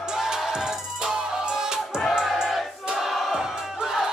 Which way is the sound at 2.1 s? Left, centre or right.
Centre.